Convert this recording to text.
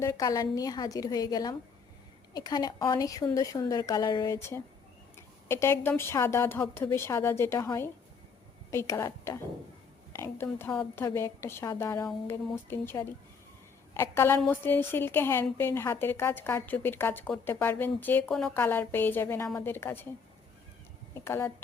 Colour নিয়ে হাজির হয়ে গেলাম। এখানে অনেক সুন্দর সুন্দর কালার রয়েছে। এটা একদম সাদা, ধবধবে সাদা যেটা হয় ওই কালারটা, একদম ধবধবে একটা সাদা রঙের মসলিন শাড়ি। এক কালার মসলিন সিল্কে হ্যান্ড পেন্ট, হাতের কাজ, কারচুপির কাজ করতে পারবেন। যে কোনো কালার পেয়ে যাবেন আমাদের কাছে। এই কালারটা।